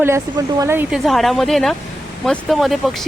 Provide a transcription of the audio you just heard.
असते पण तुम्हाला इथे झाडामध्ये ना मस्त मध्ये पक्षी.